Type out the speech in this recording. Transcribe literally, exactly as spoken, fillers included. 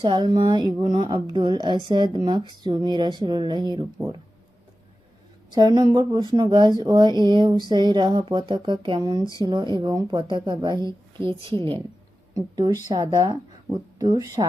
সালমা ইবনু আব্দুল আসাদ মাখজুমি রাসূলুল্লাহের উপর। ছয় নম্বর প্রশ্ন, গাজওয়া এ উসাইরাহ পতাকা কেমন ছিল এবং পতাকাবাহী কে ছিলেন? উত্তর সাদা। উত্তর।